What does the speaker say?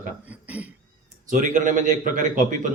चोरी करणे म्हणजे एक प्रकारे कॉपी पण.